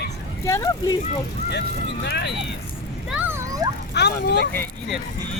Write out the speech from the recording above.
কেন please ball? That's nice. No. আম্মু। Like eat it, see.